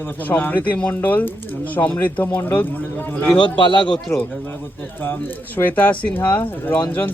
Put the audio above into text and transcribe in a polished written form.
সমৃদ্ধি মণ্ডল, সমৃদ্ধ মণ্ডল, বৃহৎ বালা গোত্র। শ্বেতা সিনহা, রঞ্জন।